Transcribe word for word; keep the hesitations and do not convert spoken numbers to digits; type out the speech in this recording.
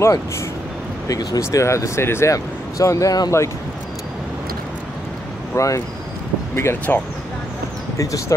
Lunch because we still have to sit exam. So and then I'm like, Brian, we gotta talk. He just started.